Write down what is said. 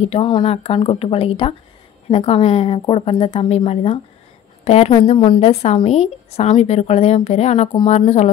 அவனை அக்கான்னு கூப்பிட்டு பழகிட்டான். எனக்கும் அவன் கூட பிறந்த தம்பி மாதிரி தான். பேர் வந்து மொண்டசாமி, சாமி பேர், குலதெய்வம் பேர். ஆனால் குமார்னு சொல்ல.